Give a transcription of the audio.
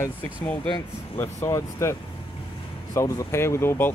Has 6 small dents, left side step. Sold as a pair with all bolts.